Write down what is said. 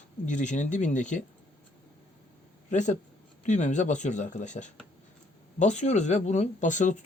Girişinin dibindeki reset düğmemize basıyoruz arkadaşlar. Basıyoruz ve bunu basılı.